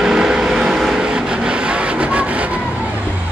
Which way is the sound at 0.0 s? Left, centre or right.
Centre.